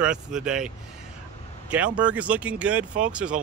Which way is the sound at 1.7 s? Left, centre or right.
Centre.